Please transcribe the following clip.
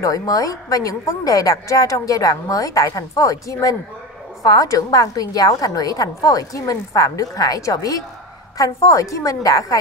Đổi mới và những vấn đề đặt ra trong giai đoạn mới tại Thành phố Hồ Chí Minh, Phó trưởng Ban Tuyên giáo Thành ủy Thành phố Hồ Chí Minh Phạm Đức Hải cho biết, Thành phố Hồ Chí Minh đã khai.